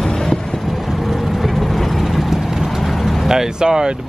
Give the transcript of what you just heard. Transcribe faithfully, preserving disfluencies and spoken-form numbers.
Hey, sorry, the